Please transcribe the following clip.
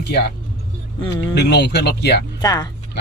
เกียร์ อืม ดึงลงเพื่อลดเกียร์ จ้ะ